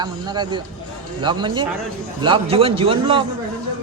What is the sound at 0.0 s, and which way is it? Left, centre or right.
Speech, centre.